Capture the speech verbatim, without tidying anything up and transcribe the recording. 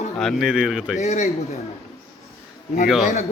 అన్నీ తిరుగుతాయి. క్లియర్ అయిపోతాయి అన్నట్టు. ఇగో.